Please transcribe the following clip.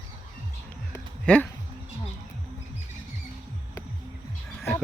হ্যাঁ।